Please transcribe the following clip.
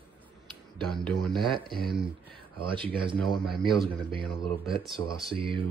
Done doing that, and I'll let you guys know what my meal's going to be in a little bit, so I'll see you